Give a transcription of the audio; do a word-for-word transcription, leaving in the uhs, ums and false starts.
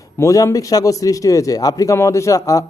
Mozambique সাগর সৃষ্টি হয়েছে। Africa মহাদেশে।